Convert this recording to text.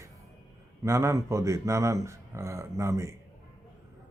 নানান পদের নানান নামে।